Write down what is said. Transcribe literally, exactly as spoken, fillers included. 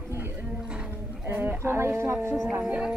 Czy ona jeszcze ma przyznanie?